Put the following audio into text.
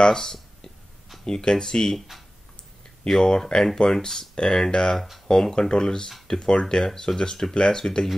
Class, you can see your endpoints and HomeController is default there, so just replace with the